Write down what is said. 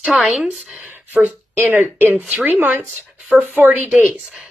Times in 3 months for 40 days.